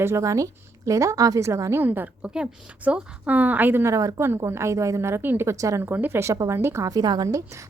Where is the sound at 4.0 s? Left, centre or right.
Right.